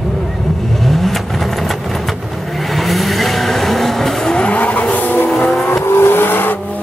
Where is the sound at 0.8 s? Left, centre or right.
Centre.